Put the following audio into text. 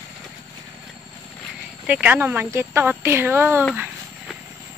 Thế cá nó mang chế to tiền rồi.